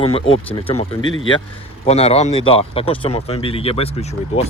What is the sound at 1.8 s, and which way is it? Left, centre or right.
Speech, centre.